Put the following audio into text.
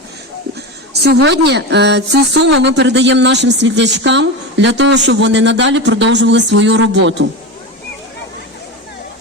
Сьогодні цю суму ми передаємо нашим світлячкам для того, щоб вони надалі продовжували свою роботу.